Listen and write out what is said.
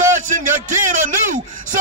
Fashioned again anew. So